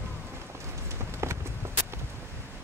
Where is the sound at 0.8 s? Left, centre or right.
Right.